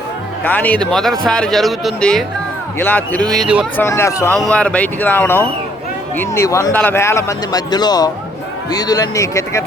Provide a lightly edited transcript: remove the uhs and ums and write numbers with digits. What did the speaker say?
కానీ ఇది మొదటిసారి జరుగుతుంది ఇలా తిరువీధి ఉత్సవంగా స్వామివారు బయటికి రావడం. ఇన్ని వందల వేల మంది మధ్యలో వీధులన్నీ కిటకిట.